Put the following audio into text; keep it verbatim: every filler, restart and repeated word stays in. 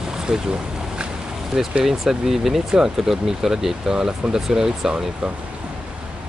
Su e giù. L'esperienza di Venezia ho anche dormito là dietro, alla Fondazione Rezzonico.